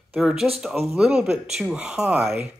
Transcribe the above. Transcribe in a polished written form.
They're just a little bit too high.